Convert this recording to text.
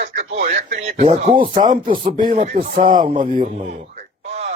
Твоя, як ти мені писав? Яку сам ти собі написав, навірною. Слухай,